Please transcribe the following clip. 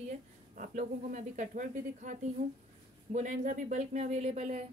है। आप लोगों को मैं अभी कटवर्क भी दिखाती हूँ। बोनांजा भी बल्क में अवेलेबल है।